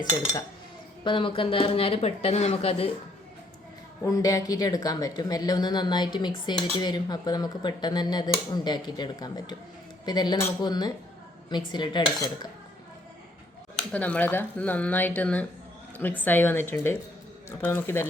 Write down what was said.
അടിച്ചെടുക്കാം. അപ്പോൾ നമുക്കെന്താ പറഞ്ഞാൽ പെട്ടെന്ന് നമുക്കത് ഉണ്ടയാക്കിയിട്ട് എടുക്കാൻ പറ്റും. എല്ലാം ഒന്ന് നന്നായിട്ട് മിക്സ് ചെയ്തിട്ട് വരും. അപ്പോൾ നമുക്ക് പെട്ടെന്ന് തന്നെ അത് ഉണ്ടയാക്കിയിട്ട് എടുക്കാൻ പറ്റും. അപ്പോൾ ഇതെല്ലാം നമുക്കൊന്ന് മിക്സിയിലിട്ട് അടിച്ചെടുക്കാം. അപ്പോൾ നമ്മളത് നന്നായിട്ടൊന്ന് മിക്സായി വന്നിട്ടുണ്ട്. അപ്പോൾ നമുക്കിതെല്ലാം.